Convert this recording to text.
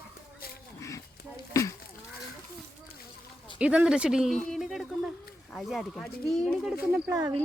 ഇതെന്തൊരു ചെടി? വീണ് കിടക്കുന്ന പ്ലാവിൽ.